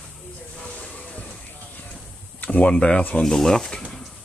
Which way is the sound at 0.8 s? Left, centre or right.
Left.